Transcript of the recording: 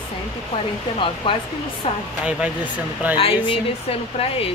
149, quase que não sai. Aí vai descendo pra esse. Aí vem descendo pra esse.